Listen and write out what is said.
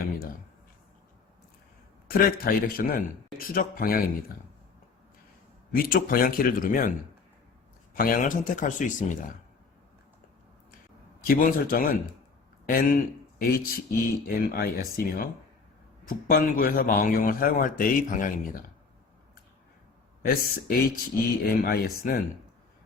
의미합니다. Track Direction은 추적 방향입니다. 위쪽 방향키를 누르면 방향을 선택할 수 있습니다. 기본 설정은 NHEMIS이며 북반구에서 망원경을 사용할 때의 방향입니다. SHEMIS는